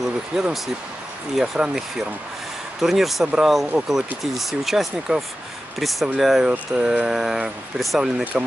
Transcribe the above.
Силовых ведомств и охранных фирм. Турнир собрал около 50 участников, представлены.